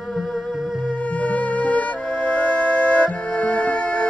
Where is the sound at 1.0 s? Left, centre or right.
Left.